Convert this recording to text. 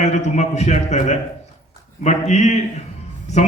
ಇದ್ರೆ ತುಂಬಾ ಖುಷಿ ಆಗ್ತಾ ಇದೆ. ಬಟ್ ಈ.